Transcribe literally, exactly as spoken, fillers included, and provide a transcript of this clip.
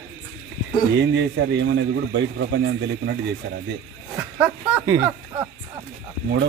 ఏం చేశారు ఏమనేది కూడా బయట ప్రపంచానికి తెలియకున్నట్టు చేశారు. అదే మూడో.